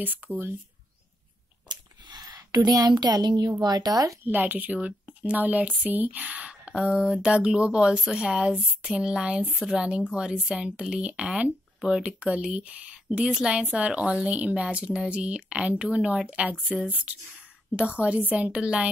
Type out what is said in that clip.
School. Today I am telling you what are latitude. Now let's see. The globe also has thin lines running horizontally and vertically. These lines are only imaginary and do not exist. The horizontal line